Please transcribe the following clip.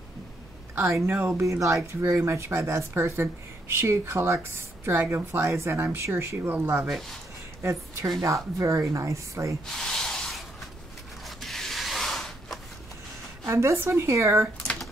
I know, be liked very much by this person. She collects dragonflies, and I'm sure she will love it. It's turned out very nicely. And this one here